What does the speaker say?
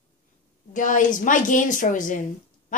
Guys, my game's frozen.